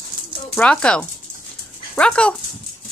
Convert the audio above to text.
Rocco. Rocco.